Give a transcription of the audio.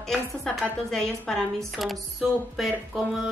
Estos zapatos de ellos para mí son súper cómodos.